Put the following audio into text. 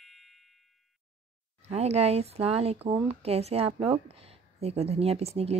Hi guys, अस्सलाम वालेकुम। कैसे आप लोग? देखो धनिया पीसने के लिए।